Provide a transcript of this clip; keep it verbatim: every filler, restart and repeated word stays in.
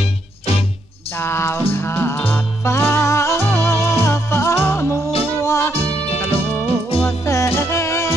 ดาวขาดฟ้า ฟ้ามัวสลัวแส